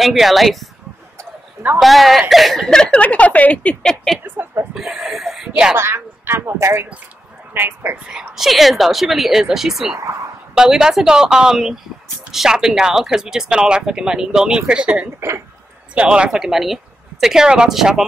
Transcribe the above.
Angry at life. No, but look at her face. Yeah, but I'm a very nice person. She is though. She really is though. She's sweet. But we about to go shopping now because we just spent all our fucking money. Well, me and Christian spent all our fucking money. So Kara about to shop. I'm